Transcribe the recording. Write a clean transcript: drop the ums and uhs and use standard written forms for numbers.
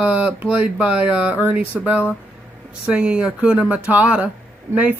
Played by Ernie Sabella, singing Hakuna Matata.